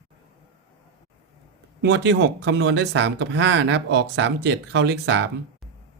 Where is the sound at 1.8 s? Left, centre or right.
Right.